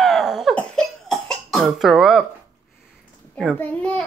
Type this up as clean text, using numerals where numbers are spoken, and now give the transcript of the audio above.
Gonna throw up.